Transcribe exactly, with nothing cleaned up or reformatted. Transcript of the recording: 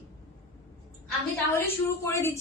আমি তাহলে শুরু করে দিচ্ছি।